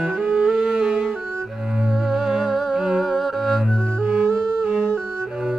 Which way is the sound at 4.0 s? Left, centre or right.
Right.